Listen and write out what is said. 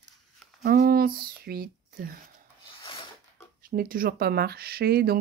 Ensuite, je n'ai toujours pas marché, donc